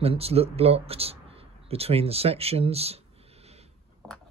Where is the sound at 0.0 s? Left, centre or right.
Centre.